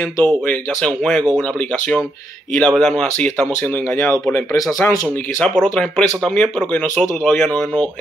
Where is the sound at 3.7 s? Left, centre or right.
Left.